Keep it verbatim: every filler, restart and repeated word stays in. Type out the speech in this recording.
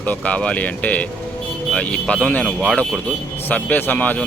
కావాలి అంటే ఆ, ఈ పదం నేను వాడకూడదు. సభ్య సమాజం.